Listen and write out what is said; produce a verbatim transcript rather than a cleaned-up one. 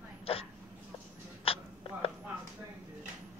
What, what I'm saying is.